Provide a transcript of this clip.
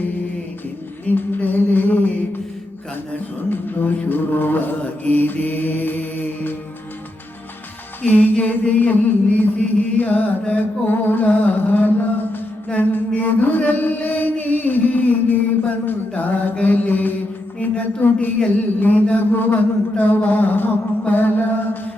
ನಿನ್ನಿಂದಲೇ ಕನಸೊಂದು ಶುರುವಾಗಿದೆ. ಈ ಎದೆಯಲ್ಲಿ ಸಿಹಿಯಾದ ಕೋಲಾಹಲ, ನನ್ನೆದುರಲ್ಲೇ ನೀ ಹೀಗೆ ಬಂದಾಗಲೇ, ನಿನ್ನ ತುಟಿಯಲ್ಲಿ ನಗುವಂತವ ಹಂಬಲ.